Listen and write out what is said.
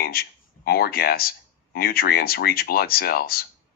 More gas, nutrients reach blood cells.